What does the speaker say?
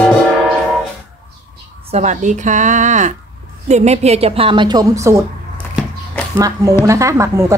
สวัสดีค่ะ เดี๋ยวแม่เพียวจะพามาชมสูตร หมักหมูนะคะ หมักหมูกระ